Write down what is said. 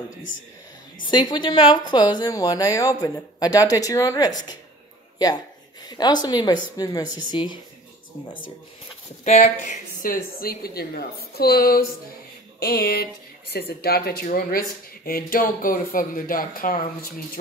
Sleep with your mouth closed and one eye open. Adopt at your own risk. Yeah. It also made by Spin Master, see? Spin Master. The back says sleep with your mouth closed, and it says adopt at your own risk, and don't go to fuggler.com, which means